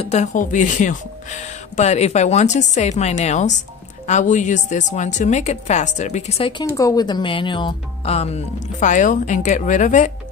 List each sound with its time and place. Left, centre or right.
0.0 s a woman's voice: left